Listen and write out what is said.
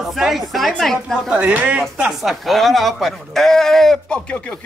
Sai, sai, Mike. Eita, sai fora, rapaz. Epa, o que?